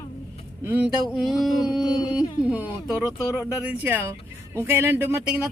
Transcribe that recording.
Daw, turo-turo na rin siya. Oh. Kung kailan dumating na.